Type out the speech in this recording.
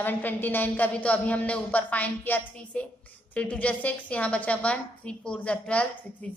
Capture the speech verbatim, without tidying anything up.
Seven twenty nine का भी तो अभी हमने ऊपर फाइंड किया थ्री से, थ्री टू जा सिक्स, यहाँ बचा one, three four जा twelve, three three.